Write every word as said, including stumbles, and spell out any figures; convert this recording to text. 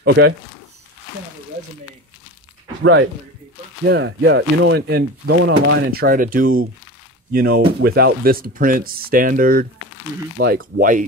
Okay. Kind of a resume. Right. Yeah, yeah. You know, and, and going online and try to do, you know, without Vistaprint standard, mm-hmm. like white.